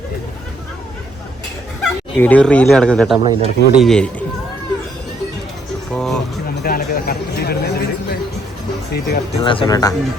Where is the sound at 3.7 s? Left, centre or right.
Centre.